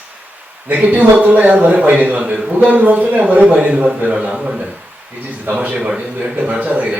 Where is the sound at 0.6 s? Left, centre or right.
Right.